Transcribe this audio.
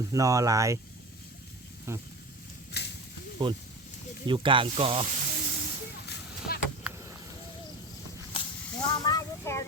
หน่อหลาย ພຸ້ນ อยู่กลางกอ งัวมาอยู่แถว